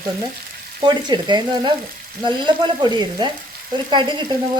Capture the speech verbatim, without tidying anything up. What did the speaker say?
ഒന്ന് പൊടിച്ചെടുക്കുക എന്ന് പറഞ്ഞാൽ നല്ലപോലെ പൊടിയരുത്, ഒരു കടി കിട്ടുന്ന പോലെ.